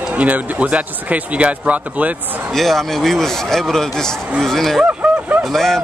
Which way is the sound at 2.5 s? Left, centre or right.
Centre.